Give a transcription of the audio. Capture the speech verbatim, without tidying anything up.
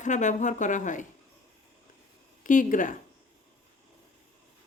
ব্যবহার করা হয়? কিগ্রা।